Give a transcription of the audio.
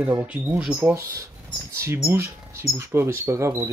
Avant qu'il bouge, je pense. S'il bouge pas, mais c'est pas grave, on